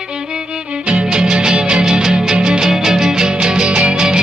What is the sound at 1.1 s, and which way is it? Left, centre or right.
Music, right.